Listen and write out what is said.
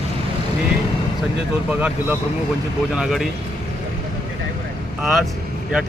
मी संजय चोरपगार, जिल्हा प्रमुख, वंचित बहुजन आघाडी. आज या